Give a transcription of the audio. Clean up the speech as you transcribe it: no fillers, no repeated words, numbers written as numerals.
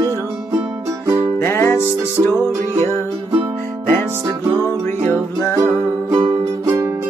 Little. That's the story of, that's the glory of love.